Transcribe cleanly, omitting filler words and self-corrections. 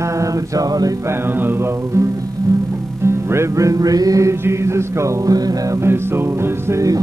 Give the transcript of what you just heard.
Time Charlie found the Lord. Reverend Ray, Jesus calling, how many souls he saved.